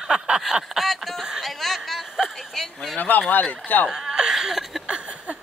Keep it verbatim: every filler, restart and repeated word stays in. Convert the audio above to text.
Patos, hay vacas, hay gente. Bueno, nos vamos, dale, chao.